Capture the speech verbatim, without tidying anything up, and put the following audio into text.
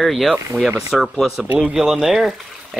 Yep, we have a surplus of bluegill in there.